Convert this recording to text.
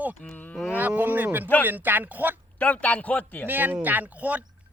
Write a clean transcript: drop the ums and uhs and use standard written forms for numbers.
ผมนี่เป็นผู้เล่นจานโคตร เจ้าจานโคตรเตี่ย แม่นจานโคตร